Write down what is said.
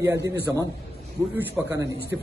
Geldiğimiz zaman bu üç bakanın istifa